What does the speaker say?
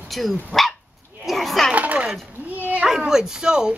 To. Yes, I would. Yeah. I would so.